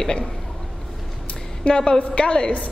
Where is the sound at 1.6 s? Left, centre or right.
Left.